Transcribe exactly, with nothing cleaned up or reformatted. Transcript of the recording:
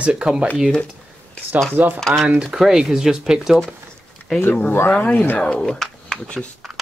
Desert Combat Unit to start us off, and Craig has just picked up a The rhino. Rhino. Which is